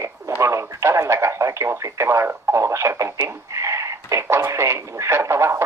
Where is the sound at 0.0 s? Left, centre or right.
Right.